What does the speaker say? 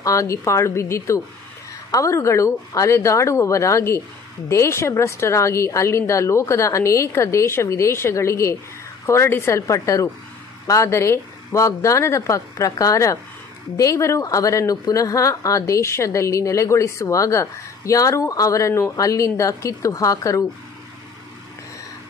ಆಗಿ ಪಾಳು ಬಿದ್ದಿತು. ಅವರುಗಳು ಅಲೆದಾಡುವವರಾಗಿ ದೇಶಭ್ರಷ್ಟರಾಗಿ ಅಲ್ಲಿಂದ ಲೋಕದ ಅನೇಕ ದೇಶ ವಿದೇಶಗಳಿಗೆ ಹೊರಡಿಸಲ್ಪಟ್ಟರು. ಆದರೆ ವಾಗ್ದಾನದ ಪ್ರಕಾರ ದೇವರು ಅವರನ್ನು ಪುನಃ ಆ ದೇಶದಲ್ಲಿ ನೆಲೆಗೊಳಿಸುವಾಗ ಯಾರೂ ಅವರನ್ನು ಅಲ್ಲಿಂದ ಕಿತ್ತು ಹಾಕರು.